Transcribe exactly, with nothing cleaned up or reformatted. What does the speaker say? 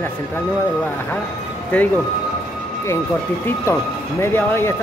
La Central Nueva de Guadalajara. Te digo, en cortitito, media hora ya está.